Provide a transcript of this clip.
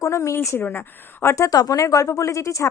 কোনো মিল ছিল না। অর্থাৎ তপনের গল্প বলে যেটি ছাপা।